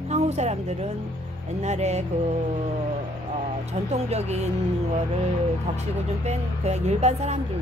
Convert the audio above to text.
한국 사람들은 옛날에 전통적인 거를 격식을 좀 뺀 그냥 일반 사람들.